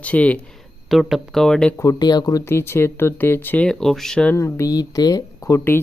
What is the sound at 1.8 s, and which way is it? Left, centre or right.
Speech, left.